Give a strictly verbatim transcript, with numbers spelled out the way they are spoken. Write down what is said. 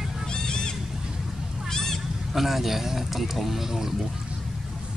អាណាជាតុនធំរងរបួស។